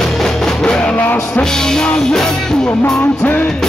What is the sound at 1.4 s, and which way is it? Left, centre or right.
Music, centre.